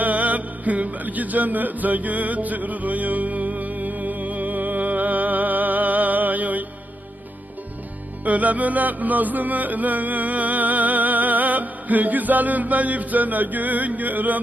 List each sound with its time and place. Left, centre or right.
0.0 s music: right
8.2 s music: right